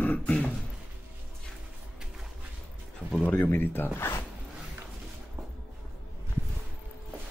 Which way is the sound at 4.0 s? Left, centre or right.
Left.